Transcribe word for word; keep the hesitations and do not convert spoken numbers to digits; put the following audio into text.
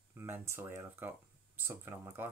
Mentally, and I've got something on my glass.